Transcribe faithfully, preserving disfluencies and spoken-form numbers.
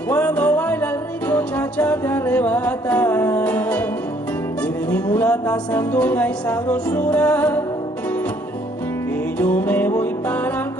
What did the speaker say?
Cuando baila el rico chacha te arrebata. Tiene mi mulata sandunga y sabrosura, que yo me voy para el